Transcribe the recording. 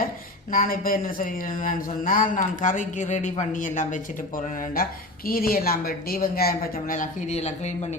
நான் இப்போ என்ன செய்கிறேன்னு சொன்னால், நான் கறிக்கு ரெடி பண்ணி எல்லாம் வச்சுட்டு போகிறேன்டா. கீரையெல்லாம் வெட்டி, வெங்காயம் பச்சை மிளகாய் எல்லாம் கீரையெல்லாம் க்ளீன் பண்ணி.